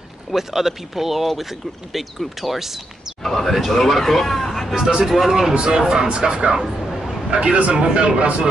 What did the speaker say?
With other people or with big group tours. A la derecha del barco está situado el Museo Franz Kafka. Aquí desemboca el brazo.